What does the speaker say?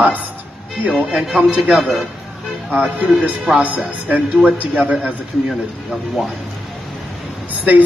Must heal and come together through this process and do it together as a community of one. Stay.